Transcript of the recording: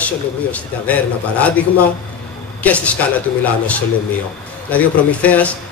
Σολομείο στην ταβέρνα παράδειγμα και στη σκάλα του Μιλάνο Σολομείο. Δηλαδή ο Προμηθέας